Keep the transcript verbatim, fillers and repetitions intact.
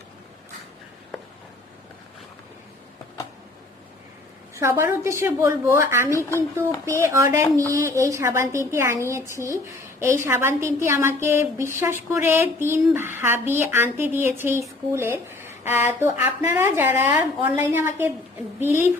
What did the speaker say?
সবার উদ্দেশ্যে বলবো, আমি কিন্তু পে অর্ডার নিয়ে এই সাবান তিনটি আনিয়েছি। এই সাবান তিনটি আমাকে বিশ্বাস করে তিন ভাবি আনতে দিয়েছে স্কুলের। তো আপনারা যারা অনলাইনে আমাকে বিলিভ